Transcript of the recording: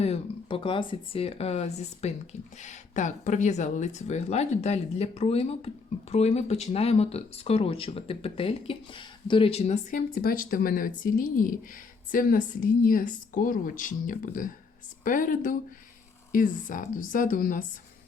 По класиці зі спинки. Так, пров'язали лицевою гладдю. Далі для пройми починаємо скорочувати петельки. До речі, на схемці, бачите, в мене оці лінії. Це в нас лінія скорочення буде спереду і ззаду. Ззаду у нас.